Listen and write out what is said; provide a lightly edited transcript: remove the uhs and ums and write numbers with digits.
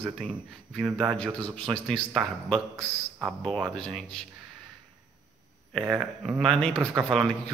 Tem infinidade de outras opções, tem Starbucks a bordo, gente. Não dá nem para ficar falando aqui que